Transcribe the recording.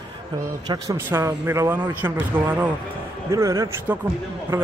Čak sam sa Milovanovićem razgovarao. Bilo je reč tokom prve